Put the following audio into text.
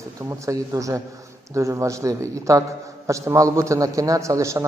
Тому це є дуже, дуже важливо. І так, бачите, мало бути на кінець, але ще на